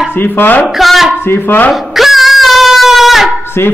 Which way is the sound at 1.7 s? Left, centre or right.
Centre.